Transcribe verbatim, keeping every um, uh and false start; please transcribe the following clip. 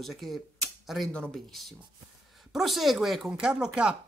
Che rendono benissimo. Prosegue con Carlo K.